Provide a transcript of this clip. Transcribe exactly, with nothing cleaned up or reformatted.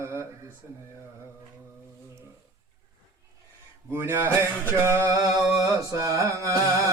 Desene ya. Günahın çoğu sana.